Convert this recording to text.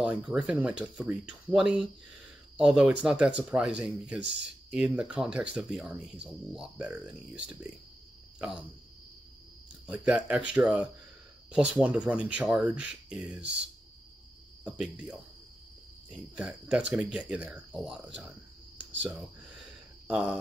Griffin went to 320, although it's not that surprising because in the context of the army, he's a lot better than he used to be. Like that extra +1 to run and charge is a big deal. That's going to get you there a lot of the time. So,